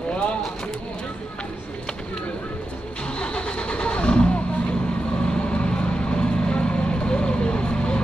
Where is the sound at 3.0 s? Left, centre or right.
Left.